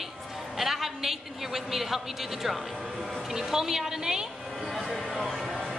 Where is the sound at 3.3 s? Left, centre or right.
Centre.